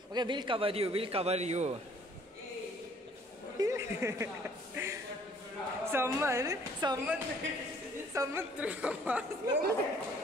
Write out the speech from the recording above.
Okay, we'll cover you. We'll cover you. Someone threw a mask.